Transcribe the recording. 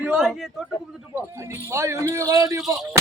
வாங்கி தொட்டு கும்பிட்டு போ. அடி பாய், ஐயோ, வாடி போ.